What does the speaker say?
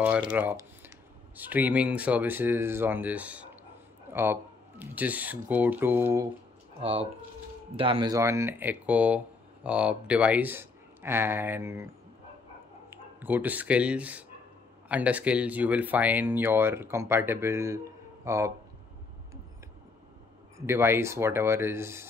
Streaming services on this. Just go to the Amazon Echo device and go to skills. Under skills, you will find your compatible device, whatever is.